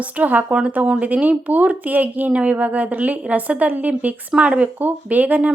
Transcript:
ಅಷ್ಟು ಹಾಕೊಂಡು ತೊಗೊಂಡಿದ್ದೀನಿ. ಪೂರ್ತಿಯಾಗಿ ನಾವು ಇವಾಗ ಅದರಲ್ಲಿ ರಸದಲ್ಲಿ ಮಿಕ್ಸ್ ಮಾಡಬೇಕು. ಬೇಗನೆ.